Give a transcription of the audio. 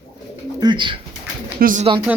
3. Hızlıdan.